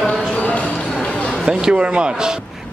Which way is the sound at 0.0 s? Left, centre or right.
Centre.